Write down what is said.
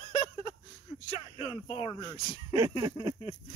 Shotgun farmers.